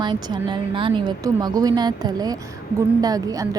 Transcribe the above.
My channel. ನಾನಿವತ್ತು ಮಗುವಿನ ತಲೆ ಗುಂಡಾಗಿ ಅಂದರೆ.